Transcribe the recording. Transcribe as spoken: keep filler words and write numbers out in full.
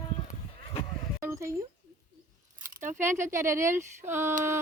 શરૂ થઈ ગયું. તો ફ્રેન્ડ્સ, અત્યારે રીલ્સ.